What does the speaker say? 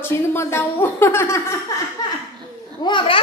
Mandar um abraço.